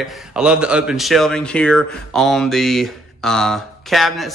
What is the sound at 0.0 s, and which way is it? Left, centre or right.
Speech, centre.